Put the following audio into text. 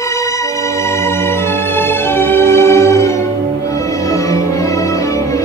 (no speech)